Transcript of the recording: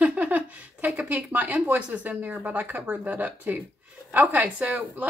Take a peek. My invoice is in there, but I covered that up too. Okay, so